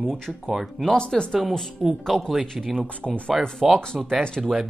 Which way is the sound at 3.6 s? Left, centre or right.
Right.